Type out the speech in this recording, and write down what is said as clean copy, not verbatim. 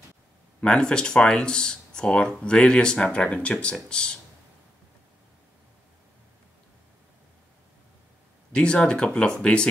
manifest files for various Snapdragon chipsets. These are the couple of basic